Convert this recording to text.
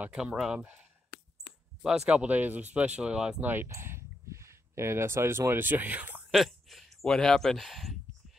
Come around last couple days, especially last night. And so I just wanted to show you what happened.